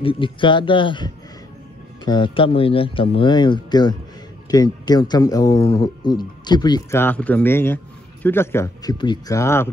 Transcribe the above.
De cada tamanho, né? Tamanho, tem o tipo de carro também, né? Tudo aqui, ó. Tipo de carro.